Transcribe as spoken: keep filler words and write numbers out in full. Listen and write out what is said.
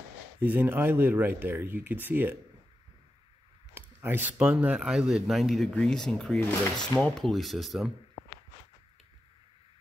is an eyelid right there. You could see it. I spun that eyelid ninety degrees and created a small pulley system.